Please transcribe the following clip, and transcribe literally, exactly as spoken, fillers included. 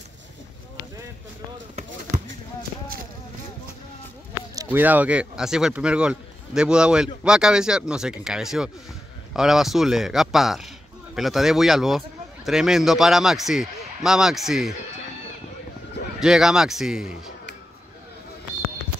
Cuidado que así fue el primer gol de Pudahuel. Va a cabecear, no sé quién cabeceó. Ahora va Zule, Gaspar. Pelota de Buyalbo. Tremendo para Maxi. Va Maxi. Llega Maxi.